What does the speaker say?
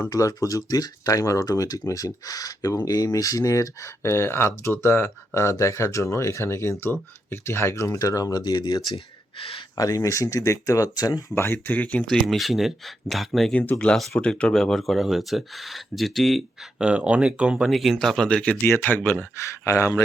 Controller প্রযুক্তির timer automatic machine. এবং এই মেশিনের আর্দ্রতা দেখার জন্য এখানে কিন্তু একটি হাইগ্রোমিটারও আমরা দিয়ে দিয়েছি। আর এই মেশিনটি দেখতে পাচ্ছেন, বাহির থেকে কিন্তু এই মেশিনের ঢাকনায় কিন্তু গ্লাস প্রোটেক্টর ব্যবহার করা হয়েছে, যেটি অনেক কোম্পানি কিন্তু আপনাদেরকে দিয়ে থাকবে না। আর আমরা